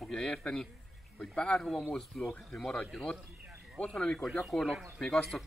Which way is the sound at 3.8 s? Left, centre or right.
Centre.